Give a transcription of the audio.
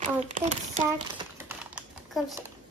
Un petit sac comme ça.